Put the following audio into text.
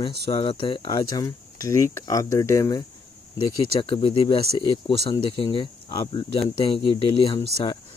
में स्वागत है। आज हम trick of the day में देखिए चक्रवृद्धि ब्याज से एक क्वेश्चन देखेंगे। आप जानते हैं कि डेली हम।